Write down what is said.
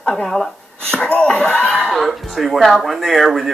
Okay, hold up. So you want one there with your.